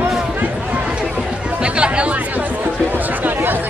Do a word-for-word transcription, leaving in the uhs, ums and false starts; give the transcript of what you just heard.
I got Ellen's present. She's not here.